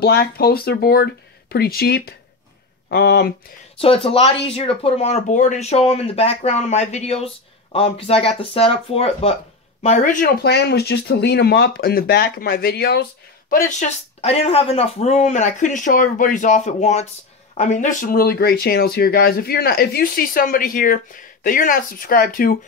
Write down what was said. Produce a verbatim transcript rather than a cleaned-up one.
Black poster board, pretty cheap. Um, so it's a lot easier to put them on a board and show them in the background of my videos, um, because I got the setup for it. But my original plan was just to lean them up in the back of my videos, but it's just I didn't have enough room and I couldn't show everybody's off at once. I mean, there's some really great channels here, guys. If you're not, if you see somebody here that you're not subscribed to,